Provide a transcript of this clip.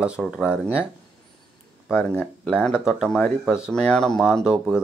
சொல்கிறாருங்க. பாருங்கள், லேண்டை தொட்ட மாதிரி பசுமையான மாந்தோப்பு.